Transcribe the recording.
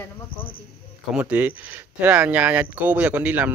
Nó mới có một tí. Có một tí. Thế là nhà cô bây giờ còn đi làm.